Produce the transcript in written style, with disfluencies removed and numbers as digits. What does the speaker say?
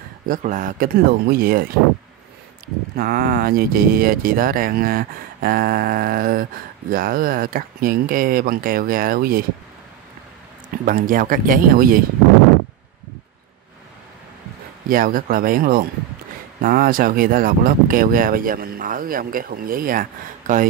Rất là kín luôn quý vị ơi. Nó như chị đó đang gỡ cắt những cái băng keo ra đó quý vị, bằng dao cắt giấy nha quý vị. Dao rất là bén luôn. Nó sau khi đã lọc lớp keo ra, bây giờ mình mở ra một cái thùng giấy ra coi.